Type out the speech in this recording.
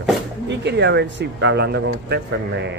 Y quería ver si hablando con usted, pues me